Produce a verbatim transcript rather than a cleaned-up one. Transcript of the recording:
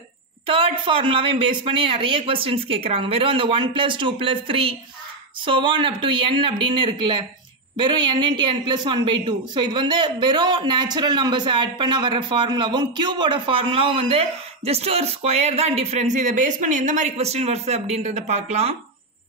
Third ஃபார்முலாவையும் base பண்ணி நிறைய questions கேட்குறாங்க. வெறும் அந்த one plus two plus three so on up to n அப்படின்னு இருக்குல்ல, வெறும் n into n plus one by two. So இது வந்து வெறும் நேச்சுரல் நம்பர்ஸை ஆட் பண்ண வர்ற ஃபார்முலாவும் க்யூபோட ஃபார்முலாவும் வந்து ஜஸ்ட் ஒரு ஸ்கொயர் தான் டிஃப்ரென்ஸ். இதை பேஸ் பண்ணி எந்த மாதிரி கொஸ்டின் வருது அப்படின்றத பார்க்கலாம்.